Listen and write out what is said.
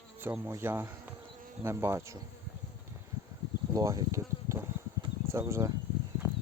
В цьому я не бачу логіки. Тобто це вже.